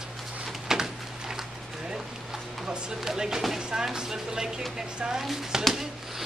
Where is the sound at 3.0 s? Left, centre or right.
Centre.